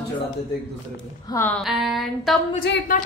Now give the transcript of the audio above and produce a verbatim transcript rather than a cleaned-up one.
चढ़ाते थे एक दूसरे पे। हाँ, एंड तब मुझे इतना।